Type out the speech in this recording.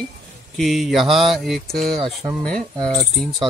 कि यहाँ एक आश्रम में 3 साधु।